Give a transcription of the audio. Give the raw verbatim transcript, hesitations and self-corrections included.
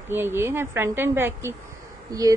ये है front end back की। ये।